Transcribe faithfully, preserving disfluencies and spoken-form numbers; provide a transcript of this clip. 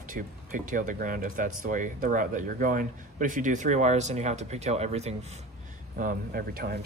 To pigtail the ground if that's the way the route that you're going. But if you do three wires, then you have to pigtail everything um, every time.